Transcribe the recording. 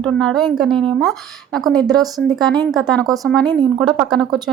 తింటున్నాడు. ఇంకా నేనేమో నాకు నిద్ర వస్తుంది కానీ ఇంకా తన కోసమని నేను కూడా పక్కన కూర్చొని.